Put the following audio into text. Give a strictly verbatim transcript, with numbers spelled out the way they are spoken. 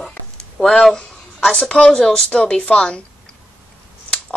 Well, I suppose it'll still be fun.